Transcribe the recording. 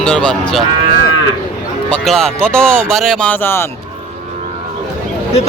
সুন্দর বাচ্চা পাকড়া। কত বারে মাজান?